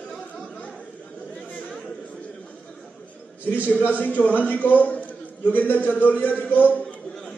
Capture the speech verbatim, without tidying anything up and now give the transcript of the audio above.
श्री शिवराज सिंह चौहान जी को, योगेंद्र चंदोलिया जी को।